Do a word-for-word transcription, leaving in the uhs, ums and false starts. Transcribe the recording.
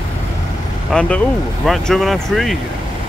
And, uh, oh, right Gemini three.